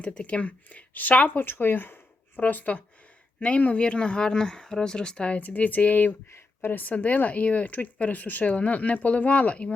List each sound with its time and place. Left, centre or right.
0.0 s speech: left
1.5 s speech: left
3.4 s speech: left
5.4 s speech: left
6.3 s a sound: left
6.7 s speech: left